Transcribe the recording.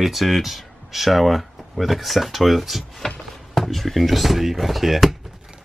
Shower with a cassette toilet, which we can just see back here.